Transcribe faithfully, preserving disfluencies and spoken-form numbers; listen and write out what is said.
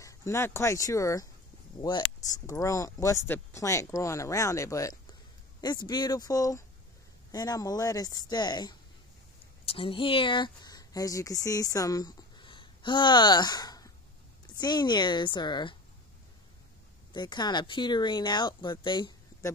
I'm not quite sure what's growing, what's the plant growing around it, but it's beautiful, and I'm gonna let it stay. And here, as you can see, some uh, zinnias are, they kind of pewtering out, but they, the